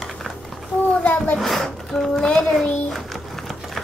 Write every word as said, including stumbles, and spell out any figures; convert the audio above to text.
Oh, that looks glittery.